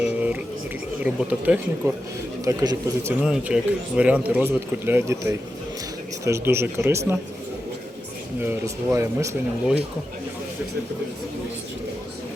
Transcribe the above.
Робототехніку також і позиціонують як варіанти розвитку для дітей. Це теж дуже корисно, розвиває мислення, логіку.